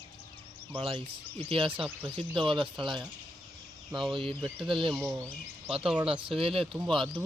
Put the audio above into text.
ಭಾಳ ಇತಿಹಾಸ ಪ್ರಸಿದ್ಧವಾದ ಸ್ಥಳ. ನಾವು ಈ ಬೆಟ್ಟದಲ್ಲಿ ವಾತಾವರಣ ಸವಿಯಲೇ ತುಂಬ ಅದ್ಭುತ.